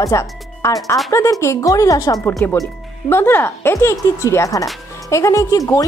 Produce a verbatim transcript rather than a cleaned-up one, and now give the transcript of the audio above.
যাক আর আপনাদেরকে গরিলা সম্পর্কে বলি। বন্ধুরা, এটি একটি চিড়িয়াখানা। এখানে একটি গরিলা।